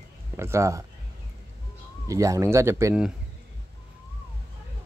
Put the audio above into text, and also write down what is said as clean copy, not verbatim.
แล้วก็ อีกอย่างหนึ่งก็จะเป็น